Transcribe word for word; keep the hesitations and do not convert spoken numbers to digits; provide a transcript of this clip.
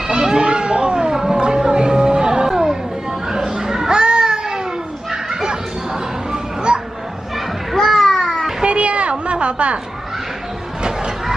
테리야, 엄마 봐봐.